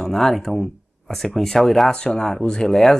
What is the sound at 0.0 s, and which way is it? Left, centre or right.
Speech, centre.